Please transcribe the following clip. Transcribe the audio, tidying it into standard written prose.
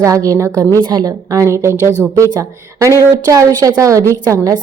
जाग येणं कमी झालं आणि त्यांच्या झोपेचा आणि रोजच्या आयुष्याचा अधिक चांगला.